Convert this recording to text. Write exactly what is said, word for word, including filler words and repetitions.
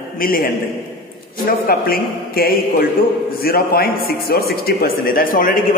Millihenry. Of coupling K equal to zero point six or sixty percent. That's already given.